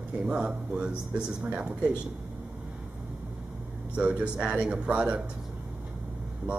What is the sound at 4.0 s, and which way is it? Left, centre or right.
Speech, centre.